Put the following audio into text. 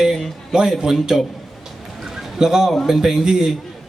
ลงร้อยเหตุผลจบ แล้วก็เป็นเพลงที่